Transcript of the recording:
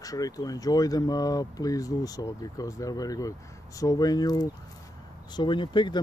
Luxury to enjoy them, please do so, because they're very good. So when you pick them.